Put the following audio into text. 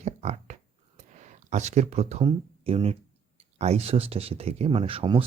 8। আজকের প্রথম ইউনিট আইসোস্ট্যাসি থেকে, মানে সমস্ত।